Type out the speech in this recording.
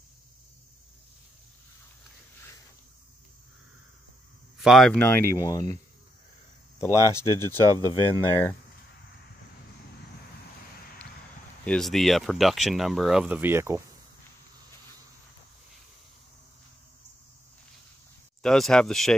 591. The last digits of the VIN there is the production number of the vehicle. Does have the shade.